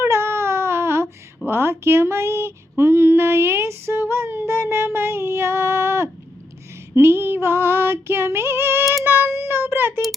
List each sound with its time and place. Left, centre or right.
0.0 s baby cry: right
1.5 s female singing: right
6.9 s a sound: right
7.4 s female singing: right
9.0 s music: right